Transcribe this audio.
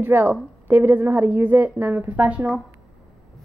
Drill. David doesn't know how to use it, and I'm a professional.